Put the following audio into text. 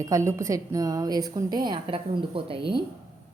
కల్లుప్పు సెట్ వేసుకుంటే అక్కడక్కడ ఉండిపోతాయి.